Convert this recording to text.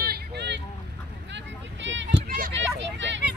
You got, I saw you got.